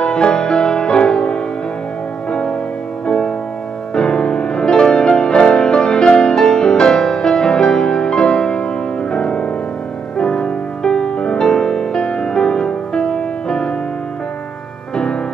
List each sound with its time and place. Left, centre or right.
0.0 s music: left
3.1 s music: left